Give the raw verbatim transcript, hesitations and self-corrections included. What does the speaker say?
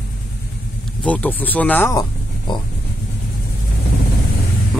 Voltou a funcionar, ó. Ó.